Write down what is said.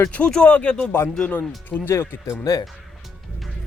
초조하게도 만드는 존재였기 때문에.